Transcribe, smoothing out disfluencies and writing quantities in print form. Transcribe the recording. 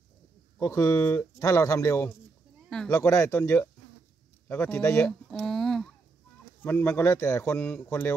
ก็คือถ้าเราทำเร็ว เราก็ได้ต้นเยอะ แล้วก็ติดได้เยอะ อ๋อ มันก็แล้วแต่คนเร็ว